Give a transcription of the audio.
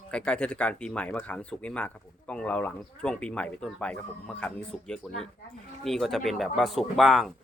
ใกล้ๆเทศกาลปีใหม่มะขามสุกไม่มากครับผมต้องเราหลังช่วงปีใหม่เป็นต้นไปครับผมมะขามนี้สุกเยอะกว่านี้ นี่ก็จะเป็นแบบว่าสุกบ้าง